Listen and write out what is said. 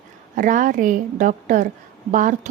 रा. रे. डॉ.